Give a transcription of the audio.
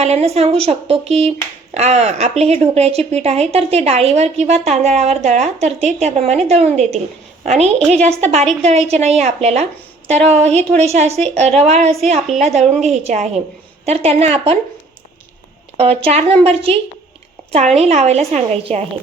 वाल्यांना सांगू शकतो की आपले हे ढोकळ्याचे पीठ आहे, तर ते डाळीवर किंवा तांदळावर दळा, तर ते त्याप्रमाणे दळून देतील. आणि हे जास्त बारीक दळायचे नाही आहे आपल्याला, तर हे थोडेसे असे रवाळ असे आपल्याला दळून घ्यायचे आहे. तर त्यांना आपण 4 नंबरची चाळणी लावायला सांगायची आहे.